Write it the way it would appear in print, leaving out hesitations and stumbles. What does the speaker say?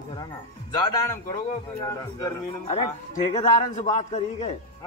जाड़ा हम करोगे यार गर्मी में। अरे ठेकेदारन से बात करी के।